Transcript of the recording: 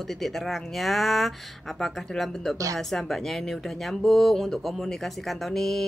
Titik terangnya, apakah dalam bentuk bahasa mbaknya ini udah nyambung untuk komunikasi Kantonis.